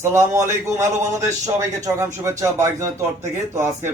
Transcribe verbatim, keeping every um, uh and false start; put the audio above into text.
আসসালামু আলাইকুম, হ্যালো বাংলাদেশ, সবাইকে চগাম শুভেচ্ছা বাইক জোনের তরফ থেকে। তো আজকে।